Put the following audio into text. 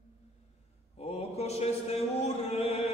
Oko šeste ure.